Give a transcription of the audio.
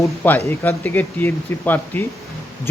Vote পায়। এখান থেকে টিএমসি প্রার্থী।